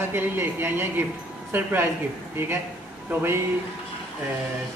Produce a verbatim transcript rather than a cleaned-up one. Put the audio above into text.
के लिए लेके आई हैं gift, surprise gift, ठीक है। तो भाई।